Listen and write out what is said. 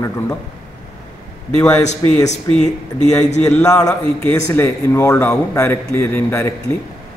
പറഞ്ഞിട്ടുണ്ട്. DYSP, SP, DIG എല്ലാ ഈ കേസിലെ ഇൻവോൾവ് ആവും, ഡയറക്റ്റ്ലി, ഇൻഡയറക്റ്റ്ലി.